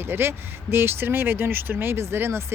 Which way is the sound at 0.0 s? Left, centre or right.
Right.